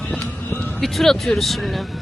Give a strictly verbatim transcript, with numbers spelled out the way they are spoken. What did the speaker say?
Bir tur atıyoruz şimdi.